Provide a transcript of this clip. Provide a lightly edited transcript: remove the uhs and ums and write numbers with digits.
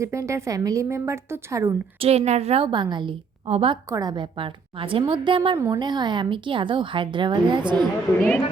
আর family member তো ছাড়ুন, ট্রেনাররাও বাঙালি। অবাক করা ব্যাপার। মাঝে মধ্যে আমার মনে হয় আমি কি আদৌ হায়দ্রাবাদে আছি?